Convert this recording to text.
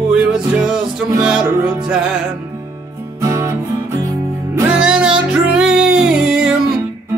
It was just a matter of time. Living a dream.